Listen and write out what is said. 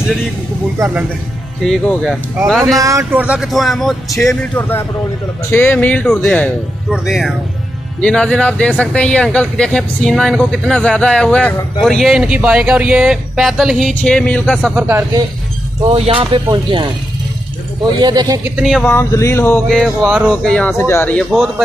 ਜਿਹੜੀ ਕਬੂਲ ਕਰ ਲੈਂਦੇ। ठीक हो गया। ਮੈਂ ਟੁਰਦਾ ਕਿੱਥੋਂ ਆਇਆ? ਮੈਂ 6 ਮੀਲ ਟੁਰਦਾ ਆਇਆ, पेट्रोल नहीं लगा। 6 मील ਟੁਰਦੇ आए हो? ਟੁਰਦੇ ਆ। जी नाज़रीन, आप देख सकते हैं, ये अंकल देखें, पसीना इनको कितना ज़्यादा आया हुआ है और ये इनकी बाइक है और ये पैदल ही 6 मील का सफ़र करके तो यहाँ पे पहुँचे हैं। तो ये देखें, कितनी आवाम जलील हो के, ख्वार हो के यहाँ से जा रही है, बहुत।